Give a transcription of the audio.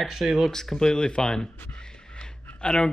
Actually looks completely fine. I don't